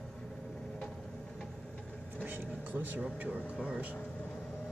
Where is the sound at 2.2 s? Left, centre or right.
Right.